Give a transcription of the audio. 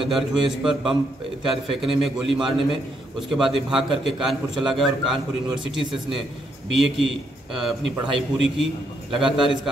दर्ज हुए इस पर बम इत्यादि फेंकने में, गोली मारने में। उसके बाद ये भाग करके कानपुर चला गया और कानपुर यूनिवर्सिटी से इसने बीए की अपनी पढ़ाई पूरी की। लगातार इसका।